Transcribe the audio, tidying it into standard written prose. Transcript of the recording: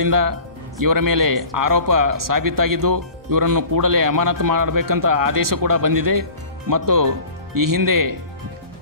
ಇವರ ಮೇಲೆ ಆರೋಪ ಸಾಬೀತಾಗಿದ್ದು, ಇವರನ್ನು ಕೂಡಲೇ ಅಮಾನತು ಮಾಡಬೇಕಂತ ಆದೇಶ ಕೂಡ ಬಂದಿದೆ. ಮತ್ತು ಈ ಹಿಂದೆ.